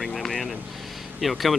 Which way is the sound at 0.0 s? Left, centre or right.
Centre.